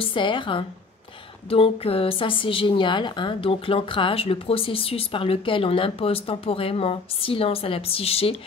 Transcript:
Serre. Donc ça c'est génial, hein. Donc l'ancrage, le processus par lequel on impose temporairement silence à la psyché.